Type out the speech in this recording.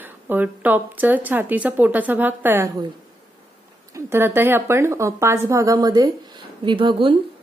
टॉपचा छातीचा पोटाचा भाग तयार होईल. तर आता हे आपण 5 भागामध्ये विभागून.